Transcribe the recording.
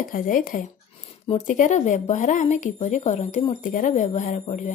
ଦେଖାଯାଇଥାଏ। ମୃତ୍ତିକାର ବ୍ୟବହାର ଆମେ କିପରି କରନ୍ତି, ମୃତ୍ତିକାର ବ୍ୟବହାର ପଢ଼ିବା।